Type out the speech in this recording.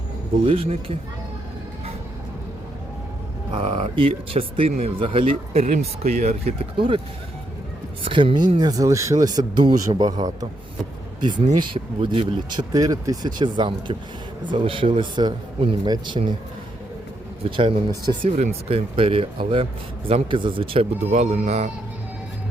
Булижники. І частини взагалі римської архітектури з каміння залишилося дуже багато. Пізніші будівлі, 4 тисячі замків залишилося у Німеччині. Звичайно, не з часів Римської імперії, але замки зазвичай будували на